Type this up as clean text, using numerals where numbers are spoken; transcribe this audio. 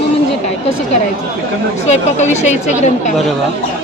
म्हणजे काय, कसं करायचं, स्वयंपाकाविषयीचे ग्रंथ आहेत. बरोबर.